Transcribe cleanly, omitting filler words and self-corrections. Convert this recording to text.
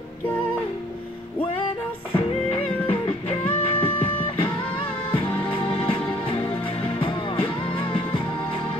Again. When I see you again.